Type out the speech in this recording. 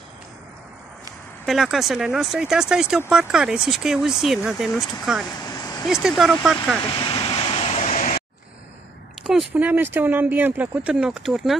Pe la casele noastre, uite, asta este o parcare, zici că e uzină de nu știu care. Este doar o parcare. Cum spuneam, este un ambient plăcut în nocturnă.